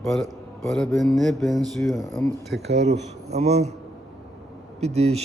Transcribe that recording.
Barabenliğe benziyor ama tekaruf ama bir değişik.